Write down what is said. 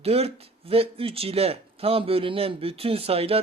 4 ve 3 ile tam bölünen bütün sayılar.